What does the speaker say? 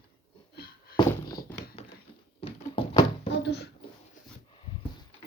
Aa, dur.